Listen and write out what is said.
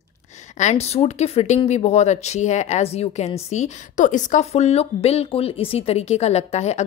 And suit की fitting भी बहुत अच्छी है as you can see. तो इसका फुल लुक बिल्कुल इसी तरीके का लगता है।